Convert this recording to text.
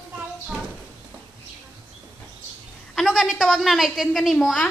Ano gani tawag Nanay Tin kanimo, ah?